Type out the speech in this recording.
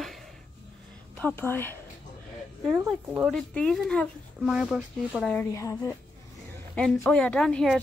Popeye. They're like loaded. They even have Mario Bros. 3, but I already have it. And oh yeah, down here.